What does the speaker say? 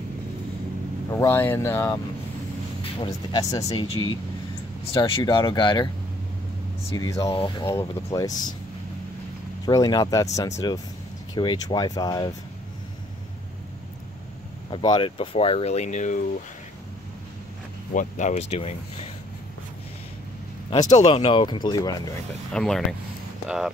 Orion, what is the SSAG? Starshoot Autoguider. See these all over the place. It's really not that sensitive. QHY5. I bought it before I really knew what I was doing. I still don't know completely what I'm doing, but I'm learning.